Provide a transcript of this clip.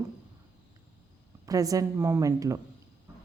Present మూమెంట్లో.